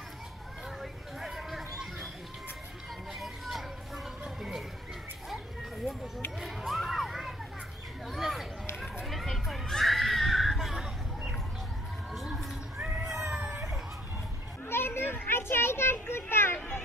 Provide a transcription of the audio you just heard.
నేను ఆ చేయి కడుక్కుంటా.